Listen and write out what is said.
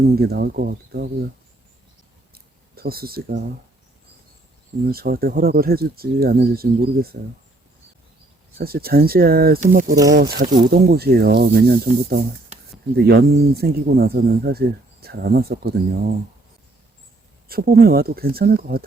게 나을 것 같기도 하고요. 저수지가 오늘 저한테 허락을 해줄지 안 해줄지 모르겠어요. 사실 잔시알 손맛 보러 자주 오던 곳이에요. 몇 년 전부터. 근데 연 생기고 나서는 사실 잘 안 왔었거든요. 초봄에 와도 괜찮을 것 같아요.